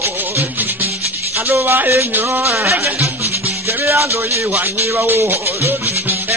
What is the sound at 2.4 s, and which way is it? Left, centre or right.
Speech, right.